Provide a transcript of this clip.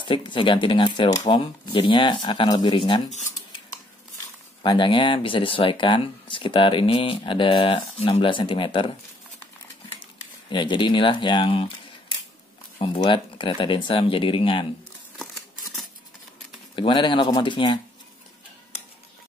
Saya ganti dengan styrofoam, jadinya akan lebih ringan. Panjangnya bisa disesuaikan, sekitar ini ada 16 cm. Ya, jadi inilah yang membuat kereta Denza menjadi ringan. Bagaimana dengan lokomotifnya?